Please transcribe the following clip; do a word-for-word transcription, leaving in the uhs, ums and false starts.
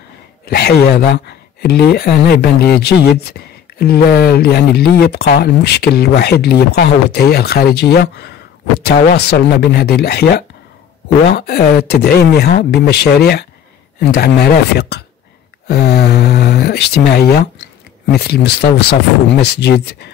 الحي هذا اللي أنا يبان لي جيد. يعني اللي يبقى المشكل الوحيد اللي يبقى هو التهيئة الخارجية والتواصل ما بين هذه الأحياء وتدعيمها بمشاريع نتاع مرافق آه، اجتماعية مثل مستوصف ومسجد.